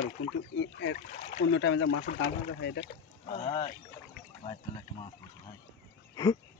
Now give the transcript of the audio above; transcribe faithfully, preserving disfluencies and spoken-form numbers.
কিন্তু অন্য টাইমে যা মাছের দাম হয় ভাই এটা। ভাই ভাই তাহলে একটা মাছ পড়ছে ভাই।